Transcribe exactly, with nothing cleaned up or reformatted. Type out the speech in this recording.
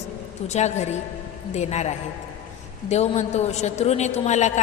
तुझ्या घरी देणार आहेत. देव म्हणतो, शत्रूने तुम्हाला.